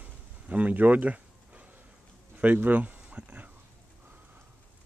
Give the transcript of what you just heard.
I'm in Georgia, Fayetteville.